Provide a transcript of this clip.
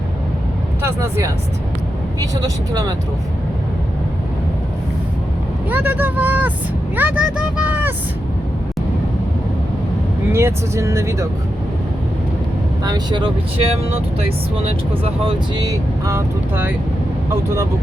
Czas na zjazd. 58 km. Jadę do was! Jadę do was! Niecodzienny widok. Tam się robi ciemno, tutaj słoneczko zachodzi, a tutaj auto na boku.